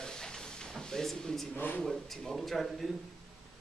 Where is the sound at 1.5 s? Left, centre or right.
Left.